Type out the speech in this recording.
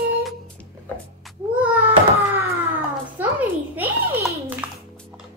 Wow, so many things.